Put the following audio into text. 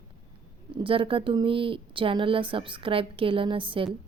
जर का तुम्ही चॅनलला सबस्क्राईब केलं नसेल.